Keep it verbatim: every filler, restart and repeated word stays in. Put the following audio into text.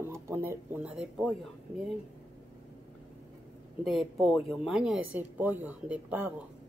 Vamos a poner una de pollo, miren. De pollo, maña decir pollo, de pavo.